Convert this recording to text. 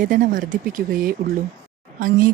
വേദന വർദ്ധിപ്പിക്കുകയേ ഉള്ളൂ.